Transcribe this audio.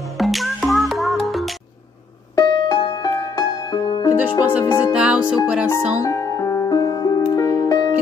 Que Deus possa visitar o seu coração. Que